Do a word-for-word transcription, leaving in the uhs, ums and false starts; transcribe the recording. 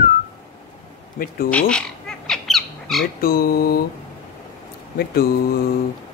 Mittu, Mittu, Mittu.